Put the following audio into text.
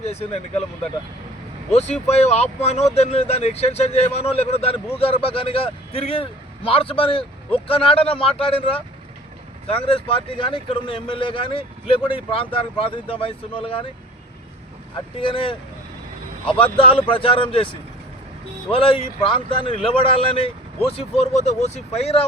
చేసిన ఎన్నికల ముందట OC5 ఆపమనో, దాన్ని ఎక్స్టెన్షన్ చేయమనో, లేకుంటే దాన్ని భూగర్భ గనిగా తిరిగి మార్చమని ఒక్కనాడన మాట్లాడినరా కాంగ్రెస్ పార్టీ కానీ, ఇక్కడ ఉన్న ఎమ్మెల్యే కానీ, లేకుంటే ఈ ప్రాంతానికి ప్రాతినిధ్యం వహిస్తున్న వాళ్ళు కానీ? అట్టిగానే అబద్ధాలు ప్రచారం చేసి ఇవాళ ఈ ప్రాంతాన్ని నిలబడాలని OC4 పోతే OC5.